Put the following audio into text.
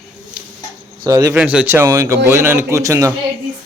So అది friends వచ్చాము, ఇంకా భోజనానికి కూర్చుందాం.